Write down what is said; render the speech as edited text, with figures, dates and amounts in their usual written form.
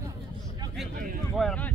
Go Adam.